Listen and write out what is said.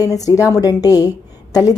శ్రీరాముడంటే.